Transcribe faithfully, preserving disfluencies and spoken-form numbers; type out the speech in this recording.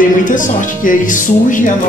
Dei muita sorte que aí surge a